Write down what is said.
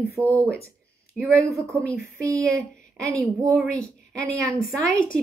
Forward. You're overcoming fear, any worry, any anxiety.